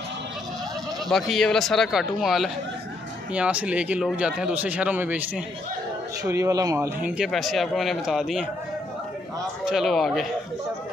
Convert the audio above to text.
बाकी ये वाला सारा काटू माल है, यहाँ से लेके लोग जाते हैं दूसरे शहरों में बेचते हैं। छुरी वाला माल, इनके पैसे आपको मैंने बता दिए। चलो आगे।